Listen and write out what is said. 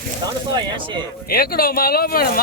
380. એકડો માલો પણ.